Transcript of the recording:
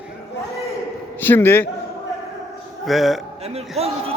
Şimdi ve